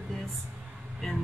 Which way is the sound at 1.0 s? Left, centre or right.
Centre.